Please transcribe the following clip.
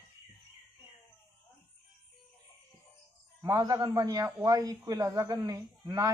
मा जागोन बानिया? Y इकुवेला जागोन नै।